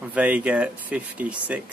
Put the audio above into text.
Vega 56.